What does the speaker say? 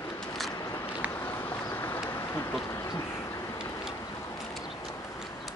Tutto.